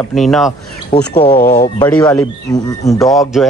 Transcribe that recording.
अपनी ना उसको बड़ी वाली डॉग जो है।